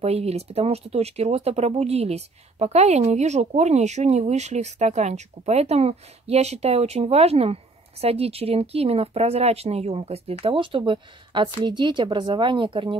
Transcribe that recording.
Появились, потому что точки роста пробудились. Пока я не вижу, корни еще не вышли в стаканчику. Поэтому я считаю очень важным садить черенки именно в прозрачные емкости, для того, чтобы отследить образование корневых.